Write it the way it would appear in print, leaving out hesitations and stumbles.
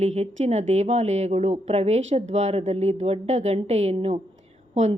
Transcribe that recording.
ಹೆಚ್ಚಿನ ದೇವಾಲಯಗಳು ಪ್ರವೇಶದ್ವಾರದಲ್ಲಿ ದೊಡ್ಡ ಗಂಟೆಯನ್ನು.